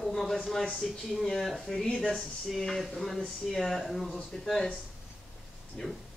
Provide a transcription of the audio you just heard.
Uma vez mais, se tinha feridas, se permanecia nos hospitais? Jū.